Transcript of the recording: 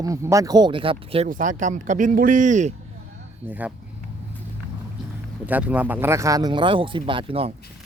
บ้านโคกนี่ครับเขตอุตสาหกรรมกบินบุรี นี่ครับ ผู้จัดเพิ่นว่าบัตรราคา 160 บาทพี่น้อง